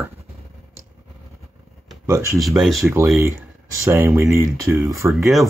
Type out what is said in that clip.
But she's basically saying we need to forgive